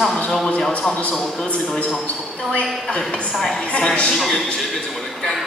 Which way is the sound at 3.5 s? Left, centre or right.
Left.